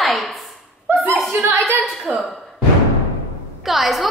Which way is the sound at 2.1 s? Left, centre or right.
Right.